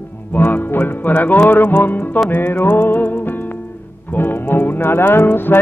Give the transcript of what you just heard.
Bajo el fragor montonero, como una lanza.